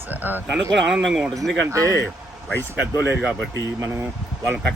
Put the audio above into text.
తనకు కూడా ఆనందంగా ఉంటుంది. ఎందుకంటే వయసు పెద్దోలేరు కాబట్టి మనం వాళ్ళని.